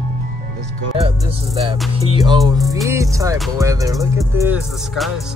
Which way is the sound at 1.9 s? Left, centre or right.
Centre.